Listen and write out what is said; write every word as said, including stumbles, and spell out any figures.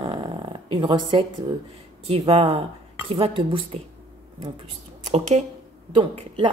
une recette qui va, qui va te booster en plus. Ok? Donc là,